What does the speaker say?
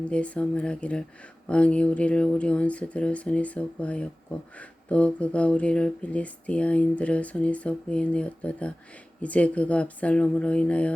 가운데서 말하기를 왕이 우리를 우리 원수들의 손에서 구하였고 또 그가 우리를 필리스티아인들의 손에서 구해내었도다. 이제 그가 압살롬으로 인하여